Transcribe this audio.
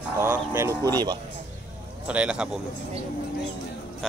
อ๋อ แม่ลูกคู่นี้บ่ เท่าใดล่ะครับผม